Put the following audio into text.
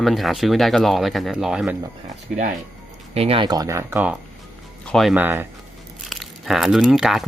มันหาซื้อไม่ได้ก็รอแล้วกันนะรอให้มันแบบหาซื้อได้ ง่ายๆก่อนนะก็ ค่อยมา หาลุ้นการ์ด